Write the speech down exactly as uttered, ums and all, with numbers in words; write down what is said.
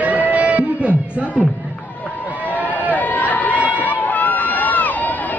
Tiga satu.